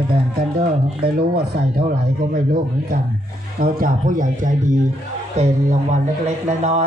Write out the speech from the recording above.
แบ่งกันเด้อไม่รู้ว่าใส่เท่าไหร่ก็ไม่รู้เหมือนกันเราจากผู้ใหญ่ใจดีเป็นรางวัลเล็กๆน้อยๆ